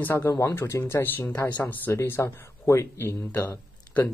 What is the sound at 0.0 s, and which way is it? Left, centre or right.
Speech, left.